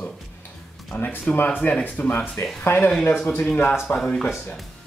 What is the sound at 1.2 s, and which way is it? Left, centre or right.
Speech, left.